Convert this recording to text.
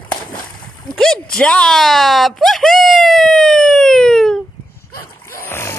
Good job! Woohoo!